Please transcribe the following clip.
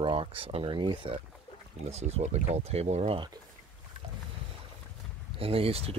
Rocks underneath it. And this is what they call Table Rock. And they used to